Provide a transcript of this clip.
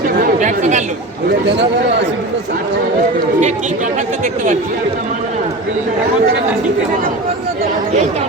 ব্যবসাদার লোক। সে কি তফাৎ দেখতে পাচ্ছি।